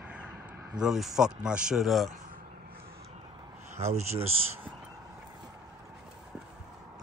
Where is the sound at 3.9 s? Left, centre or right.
Right.